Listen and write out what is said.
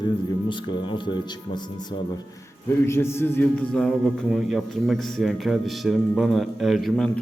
Dediğiniz gibi muskaların ortaya çıkmasını sağlar. Ve ücretsiz yıldızname bakımı yaptırmak isteyen kardeşlerim bana Ercüment.